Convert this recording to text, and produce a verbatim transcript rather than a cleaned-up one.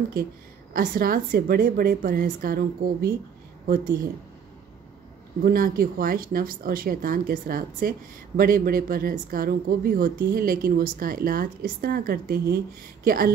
के असरात से बड़े बड़े परहेज़गारों को भी होती है। गुनाह की ख्वाहिश नफ्स और शैतान के असरात से बड़े बड़े परहेज़गारों को भी होती है, लेकिन वो उसका इलाज इस तरह करते हैं कि।